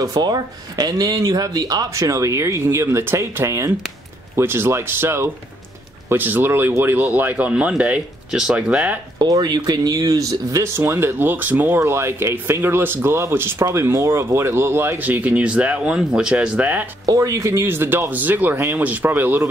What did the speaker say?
Far. And then you have the option over here. You can give him the taped hand, which is like so, which is literally what he looked like on Monday, just like that. Or you can use this one that looks more like a fingerless glove, which is probably more of what it looked like, so you can use that one, which has that. Or you can use the Dolph Ziggler hand, which is probably a little